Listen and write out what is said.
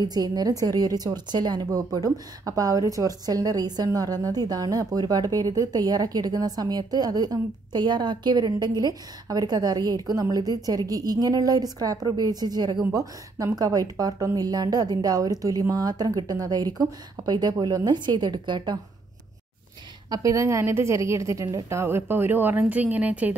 ചെയ്യുന്നേരം ചെറിയൊരു ചൊറിച്ചൽ അനുഭവപ്പെടും. അപ്പോൾ ആ ഒരു ചൊറിച്ചലിന്റെ റീസൺ എന്ന് പറയുന്നത് ഇതാണ്. അപ്പോൾ ഒരുപാട് പേരിത് തയ്യാറാക്കിയെടുക്കുന്ന സമയത്ത് അത് തയ്യാറാക്കിയവരുണ്ടെങ്കിൽ അവർക്കതറിയായിരിക്കും. നമ്മളിത് ചിരകി ഇങ്ങനെയുള്ള ഒരു സ്ക്രാപ്പർ ഉപയോഗിച്ച് ചിരകുമ്പോൾ നമുക്ക് ആ വൈറ്റ് പാർട്ടൊന്നും ഇല്ലാണ്ട് അതിന്റെ ആ ഒരു തൊലി മാത്രം കിട്ടുന്നതായിരിക്കും. അപ്പോൾ ഇതേപോലെ ഒന്ന് ചെയ്തെടുക്കുക കേട്ടോ. അപ്പോൾ ഇത് ഞാനിത് ചിരകിയെടുത്തിട്ടുണ്ട് കേട്ടോ. ഇപ്പോൾ ഒരു ഓറഞ്ച് ഇങ്ങനെ ചെയ്ത്.